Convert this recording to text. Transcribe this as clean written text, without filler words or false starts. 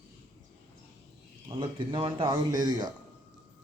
మళ్ళీ తిన్నామంటే ఆగులు లేదు ఇక.